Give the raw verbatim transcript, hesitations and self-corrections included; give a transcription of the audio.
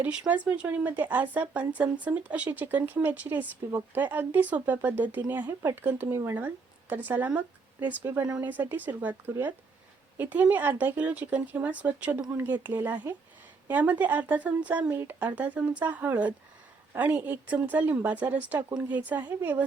करिश्माज मेजवानीमध्ये आज आपण चमचमीत अशी चिकन खिम्याची रेसिपी बघतोय. अगदी सोप्या पद्धतीने आहे, पटकन तुम्ही बनवाल. तर चला मग रेसिपी बनवण्यासाठी सुरुवात करूयात. इथे मी अर्धा किलो चिकन खिमा स्वच्छ धुवून घेतलेला आहे. यामध्ये अर्धा चमचा मीठ, अर्धा चमचा हळद आणि एक चमचा लिंबाचा रस टाकून घ्यायचा आहे. व्यवस्थित.